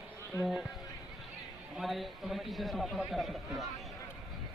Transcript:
तो हमारे कमेटी से संपर्क कर सकते हैं।